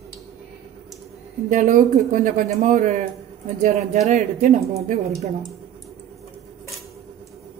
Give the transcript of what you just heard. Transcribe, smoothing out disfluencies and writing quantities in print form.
இந்த அளவுக்கு கொஞ்சம் கொஞ்சமாக ஒரு அஞ்சாறு அஞ்சாறு எடுத்து நம்ம வந்து வறுக்கணும்.